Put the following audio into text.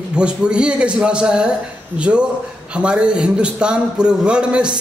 भोजपुरी ही एक ऐसी भाषा है जो हमारे हिंदुस्तान पूरे वर्ल्ड में।